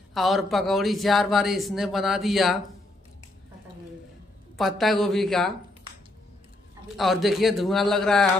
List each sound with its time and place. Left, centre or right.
0.1 s a man's voice: centre
4.6 s a man's voice: centre
7.0 s a man's voice: centre